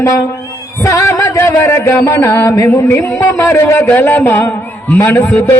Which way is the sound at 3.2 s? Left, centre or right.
Left.